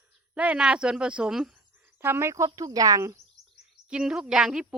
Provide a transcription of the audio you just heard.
ไร่นาสวนผสม ทำให้ครบทุกอย่าง กินทุกอย่างที่ปลูก